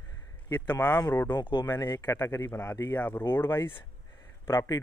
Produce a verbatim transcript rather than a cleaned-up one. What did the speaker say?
ये तमाम रोडों को मैंने एक कैटेगरी बना दी है। अब road wise property.